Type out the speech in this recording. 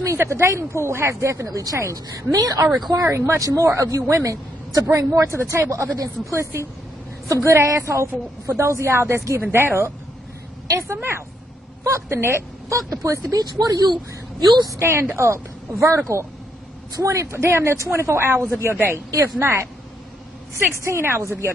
Means that the dating pool has definitely changed. Men are requiring much more of you women to bring more to the table other than some pussy, some good asshole for those of y'all that's giving that up, and some mouth. Fuck the neck. Fuck the pussy, bitch. What do you stand up vertical 20, damn near 24 hours of your day, if not 16 hours of your